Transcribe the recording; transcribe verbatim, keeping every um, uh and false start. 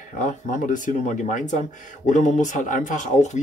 Ja, machen wir das hier nochmal gemeinsam. Oder man muss halt einfach auch wie